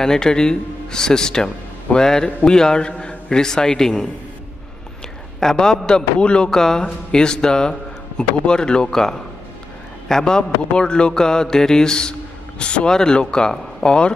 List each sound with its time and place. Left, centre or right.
0.0 s a man's voice: centre
2.2 s mantra: centre
2.9 s a man's voice: left
5.4 s a man's voice: centre
5.9 s mantra: left
8.9 s a man's voice: centre
10.0 s mantra: centre